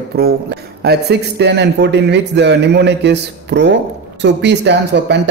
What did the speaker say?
Pro. At 6, 10 and 14 weeks, the mnemonic is PRO. So P stands for